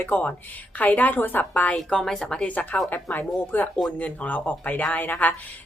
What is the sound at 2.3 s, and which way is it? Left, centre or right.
Speech, left.